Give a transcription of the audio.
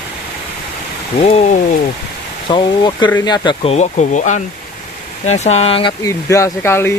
Wow, seger ini ada gowok-gowokan yang sangat indah sekali.